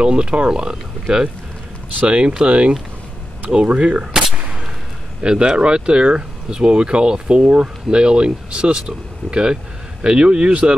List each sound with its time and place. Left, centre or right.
0.0 s speech: right
5.2 s speech: right